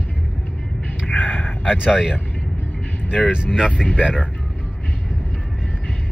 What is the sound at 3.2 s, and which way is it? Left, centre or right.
Speech, right.